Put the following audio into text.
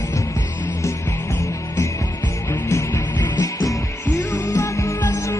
(no speech)